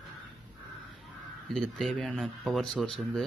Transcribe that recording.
இதுக்கு தேவையான power source வந்து.